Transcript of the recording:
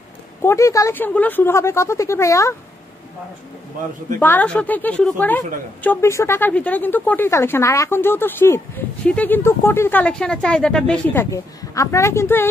কোটির কালেকশন গুলো শুরু হবে কত থেকে ভাইয়া? 1200 থেকে শুরু করে 2400 টাকার ভিতরে কিন্তু কোটির কালেকশন। আর এখন যেহেতু শীত, শীতে কিন্তু কোটির কালেকশনের চাহিদাটা বেশি থাকে। আপনারা কিন্তু এই